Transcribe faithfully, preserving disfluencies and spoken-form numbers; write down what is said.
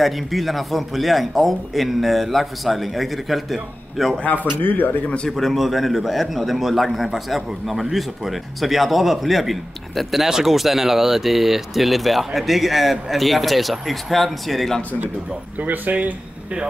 At din bil den har fået en polering og en øh, lakforsegling. Er det ikke det, du kaldte det? Jo, her for nylig, og det kan man se på den måde, vandet løber af den, og den måde lakken rent faktisk er på, når man lyser på det. Så vi har droppet at polere bilen. Den, den er så god stand allerede, at det, det er lidt værd. At det ikke er, at Det kan ikke betale sig. Eksperten siger, at det ikke er lang tid siden, det blev gjort. Du kan se.